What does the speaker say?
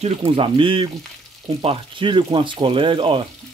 Com os amigos, compartilhe com as colegas, ó.